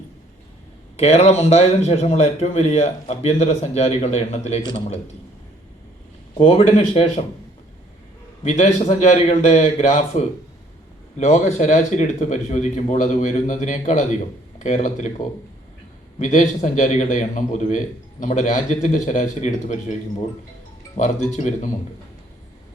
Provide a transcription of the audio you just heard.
കേരളം ഉണ്ടായതിനു ശേഷമുള്ള ഏറ്റവും വലിയ ആഭ്യന്തര സഞ്ചാരികളുടെ എണ്ണത്തിലേക്ക് നമ്മളെത്തി. കോവിഡിന് ശേഷം വിദേശ സഞ്ചാരികളുടെ ഗ്രാഫ് ലോക ശരാശരി എടുത്ത് പരിശോധിക്കുമ്പോൾ അത് ഉയരുന്നതിനേക്കാളധികം കേരളത്തിലിപ്പോൾ വിദേശ സഞ്ചാരികളുടെ എണ്ണം പൊതുവെ നമ്മുടെ രാജ്യത്തിന്റെ ശരാശരി എടുത്ത് പരിശോധിക്കുമ്പോൾ വർദ്ധിച്ചു വരുന്നുമുണ്ട്.